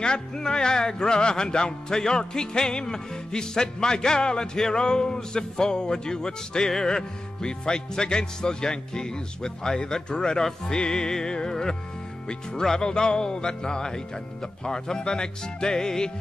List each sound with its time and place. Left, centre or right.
0.0 s speech: left
4.6 s a sound: centre
4.8 s speech: left